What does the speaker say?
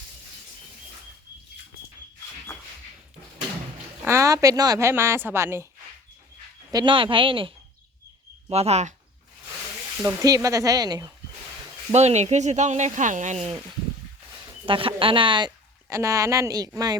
เป็ดน้อยไผมาสะบัดนี่ เป็ดน้อยไผนี่ บ่ท่า ลงทีบมาแต่ไสนี่ เบิ่งนี่คือสิต้องได้ขังอัน ตะอันน่ะ อันนั้นอีกใหม่